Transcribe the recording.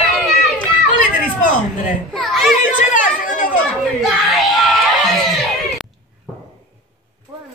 Volete rispondere? Chi vincerà secondo voi?